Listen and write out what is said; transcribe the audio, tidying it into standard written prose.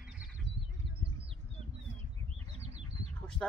خوشتر.